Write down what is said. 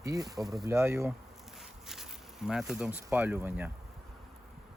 І обробляю методом спалювання.